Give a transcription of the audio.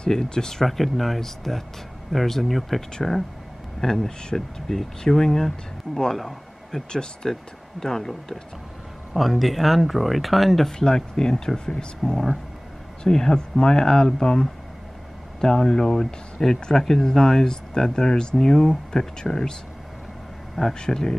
See, it just recognized that there's a new picture and it should be queuing it. Voila, it just did download it. On the Android, kind of like the interface more. So you have MyAlbum, download. It recognized that there's new pictures. Actually,